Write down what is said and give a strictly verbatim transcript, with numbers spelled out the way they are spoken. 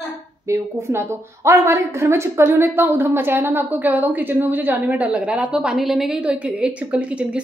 बेवकूफ ना तो। और हमारे घर में छिपकलियों ने इतना उधम मचाया ना, मैं आपको क्या बताऊँ, किचन में मुझे जाने में डर लग रहा है। रात में पानी लेने गई तो एक, एक छिपकली किचन की।